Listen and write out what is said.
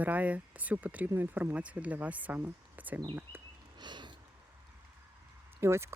Збирає всю потрібну інформацію для вас саме в цей момент. І ось.